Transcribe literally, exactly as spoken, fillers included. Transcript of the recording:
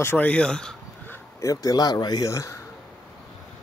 Right here. Empty lot right here.